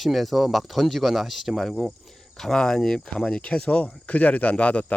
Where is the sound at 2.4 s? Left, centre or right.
Centre.